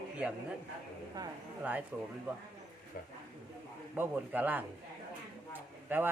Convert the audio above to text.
เปียงเงิน ค่ะ หลายตัวแมันบ่ ครับ บ่บนกะล่าง แต่ว่า